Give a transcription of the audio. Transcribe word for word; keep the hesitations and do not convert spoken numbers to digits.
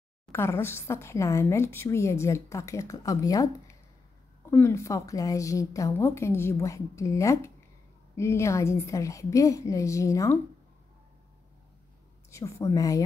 كنرش سطح العمل بشوية ديال الدقيق الأبيض، ومن فوق العجين حتى هو كنجيب واحد الدلاك اللي غادي نسرح به العجينة. شوفوا معايا.